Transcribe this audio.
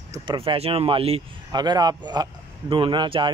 तो प्रोफेशनल माली अगर आप ढूंढना चाह रहे।